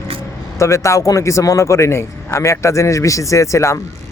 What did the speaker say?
তবে তাও কোনো কিছু মনে করি নাই। আমি একটা জিনিস বেশি চেয়েছিলাম।